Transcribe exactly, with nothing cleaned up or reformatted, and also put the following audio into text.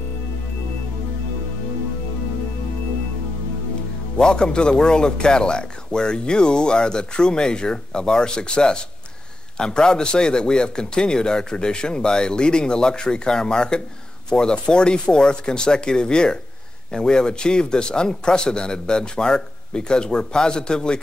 Welcome to the world of Cadillac, where you are the true measure of our success. I'm proud to say that we have continued our tradition by leading the luxury car market for the forty-fourth consecutive year. And we have achieved this unprecedented benchmark because we're positively